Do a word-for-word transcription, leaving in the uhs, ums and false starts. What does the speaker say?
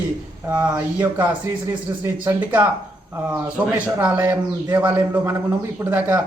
ఆ, ఈ యొక్క శ్రీ శ్రీ శ్రీ శ్రీ చండికా ఆ, సోమేశ్వర ఆలయం దేవాలయంలో మనము ఇప్పుడు దాకా.